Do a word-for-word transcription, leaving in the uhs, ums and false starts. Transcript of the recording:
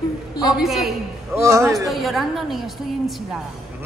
Ok, no estoy llorando ni estoy enchilada.